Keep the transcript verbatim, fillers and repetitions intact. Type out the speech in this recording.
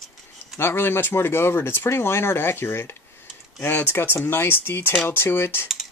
Not really much more to go over it. It's pretty line art accurate. Uh, it's got some nice detail to it.